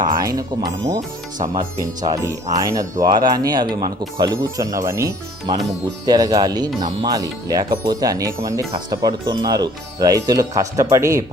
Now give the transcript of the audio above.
ఆయనకు మనము సమర్పించాలి. ఆయన ద్వారానే అవి మనకు కలుగుచున్నవని మనము గుర్తెరగాలి, నమ్మాలి. లేకపోతే అనేక మంది కష్టపడుతున్నారు. రైతులు కష్టపడి